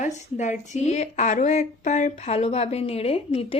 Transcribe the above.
দারচিনি আরও একবার ভালোভাবে নেড়ে নিতে।